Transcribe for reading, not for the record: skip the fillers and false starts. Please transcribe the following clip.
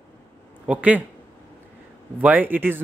Okay, why it is